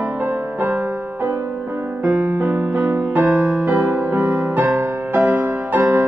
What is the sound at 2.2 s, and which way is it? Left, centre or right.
Music, right.